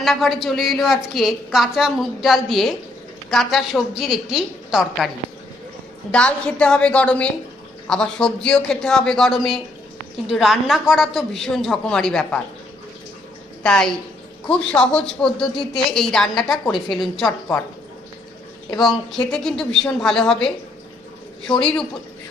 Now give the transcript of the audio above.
রান্নাঘরে চলে এলো আজকে কাঁচা মুগ ডাল দিয়ে কাঁচা সবজির একটি তরকারি। ডাল খেতে হবে গরমে, আবার সবজিও খেতে হবে গরমে, কিন্তু রান্না করা তো ভীষণ ঝকমারি ব্যাপার। তাই খুব সহজ পদ্ধতিতে এই রান্নাটা করে ফেলুন চটপট, এবং খেতে কিন্তু ভীষণ ভালো হবে। শরীর।